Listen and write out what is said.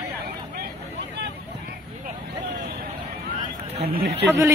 Kok.